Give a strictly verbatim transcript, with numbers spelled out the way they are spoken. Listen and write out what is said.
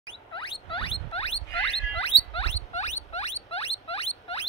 (no speech)